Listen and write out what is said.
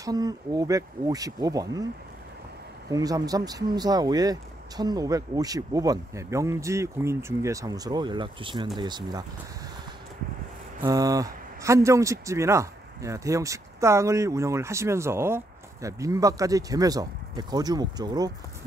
1555번 033-345-1555번 명지공인중개사무소로 연락 주시면 되겠습니다. 한정식집이나 대형 식당을 운영을 하시면서 민박까지 겸해서 거주 목적으로.